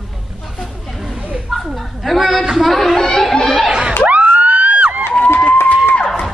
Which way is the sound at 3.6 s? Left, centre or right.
Right.